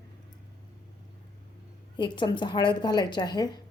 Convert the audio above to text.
1 चमचा हळद घालायची आहे.